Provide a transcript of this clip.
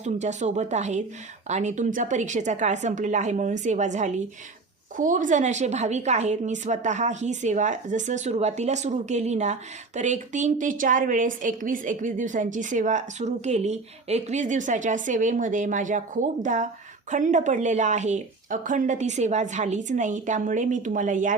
तुमच्यासोबत आहेत आणि तुमचा परीक्षेचा काळ संपलेला आहे म्हणून सेवा झाली. खूप जण असे भाविक आहेत. मी स्वतः ही सेवा जसं सुरुवातीला सुरू केली ना, तर एक 3 ते 4 वेळेस 21-21 दिवसांची सेवा सुरू केली. 21 दिवसाच्या सेवेमध्ये माझ्या खूपदा खंड पडलेला आहे, अखंड ती सेवा झालीच नाही. त्यामुळे मी तुम्हाला या